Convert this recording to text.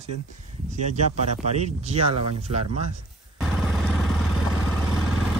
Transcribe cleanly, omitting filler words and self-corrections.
Si es ya para parir, ya la va a inflar más.